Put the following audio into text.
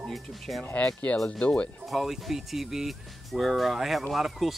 YouTube channel? Heck yeah, let's do it. Paulie PTV, where I have a lot of cool